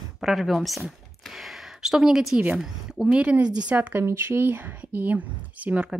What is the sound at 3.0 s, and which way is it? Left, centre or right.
Speech, right.